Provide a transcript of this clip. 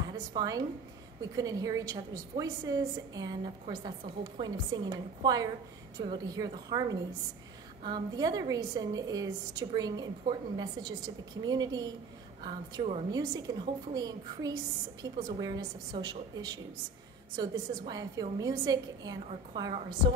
Satisfying. We couldn't hear each other's voices, and of course that's the whole point of singing in a choir, to be able to hear the harmonies. The other reason is to bring important messages to the community through our music and hopefully increase people's awareness of social issues. So this is why I feel music and our choir are so